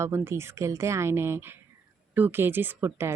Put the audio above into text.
బాబుని తీసుకెళ్తే ఆయన 2 kgs పుట్టాడు.